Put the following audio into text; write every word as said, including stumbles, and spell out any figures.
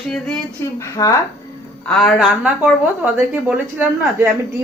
বসিয়ে দিয়েছি ভাত আর রান্না করব। তোমাদেরকে বলেছিলাম না যে আমি ডিম।